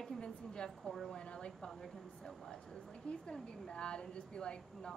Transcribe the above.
Convincing Jeff Corwin, I like bothered him so much. I was like, he's gonna be mad and just be like, not